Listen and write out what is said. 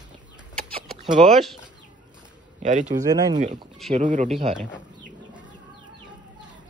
खरगोश यार, ये चूजे ना इन शेरों की रोटी खा रहे हैं।